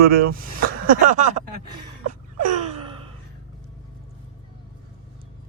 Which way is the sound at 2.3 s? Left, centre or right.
Right.